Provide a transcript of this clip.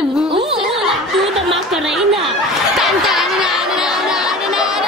Ooh, let's do the Macarena.